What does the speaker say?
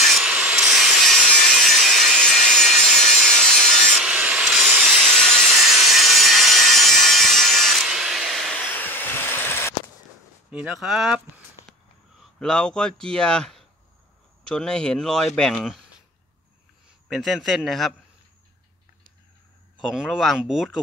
นี่นะครับ เราก็เจีย จนให้เห็นรอยแบ่ง เป็นเส้นๆนะครับ ของระหว่างบูทกับ